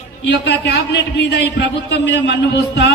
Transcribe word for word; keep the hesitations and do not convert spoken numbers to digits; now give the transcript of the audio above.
ఈ యొక్క క్యాబినెట్ మీద, ఈ ప్రభుత్వం మీద మన్ను పోస్తా.